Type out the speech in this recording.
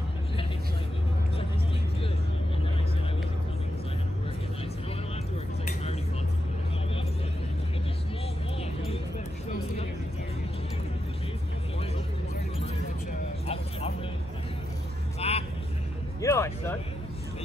You know I suck.